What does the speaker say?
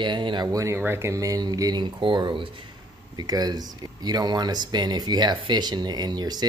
And I wouldn't recommend getting corals because you don't want to spend, if you have fish in your